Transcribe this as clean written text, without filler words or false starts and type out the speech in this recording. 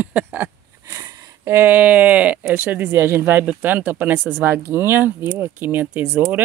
Deixa eu dizer, a gente vai botando, tampando essas vaguinhas, viu? Aqui minha tesoura.